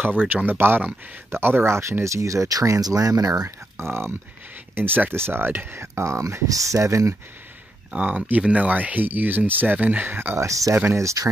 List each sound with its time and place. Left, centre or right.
0.5 s speech: right
3.4 s speech: right
4.7 s speech: right
7.9 s speech: right
10.4 s speech: right